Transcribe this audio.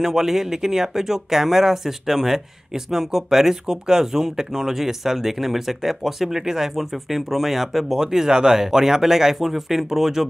वाली है, लेकिन यहाँ पे जो कैमरा सिस्टम है इसमें हमको पेरिस्कोप का जूम टेक्नोलॉजी इस साल देखने मिल सकता है। Possibilities iPhone 15 Pro में यहाँ पे बहुत ही ज्यादा है। और यहाँ पे like iPhone 15 Pro जो